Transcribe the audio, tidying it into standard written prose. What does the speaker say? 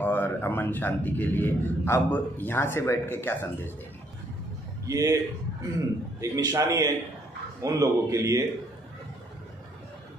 और अमन शांति के लिए। अब यहाँ से बैठ के क्या संदेश देंगे? ये एक निशानी है उन लोगों के लिए।